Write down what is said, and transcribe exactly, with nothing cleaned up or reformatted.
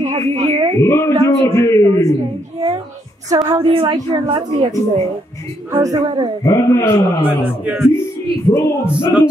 Have you here? Here. So how do you like here in Latvia today? How's the weather? And now, from Not.